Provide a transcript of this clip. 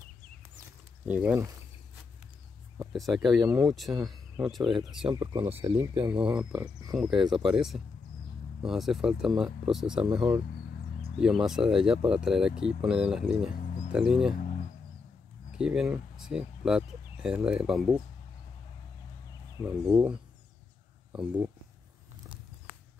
Y bueno, a pesar que había mucha, mucha vegetación, pues cuando se limpia no, como que desaparece. Nos hace falta más procesar mejor biomasa de allá para traer aquí y poner en las líneas. Esta línea aquí viene, sí, plat, es la de bambú, bambú, bambú.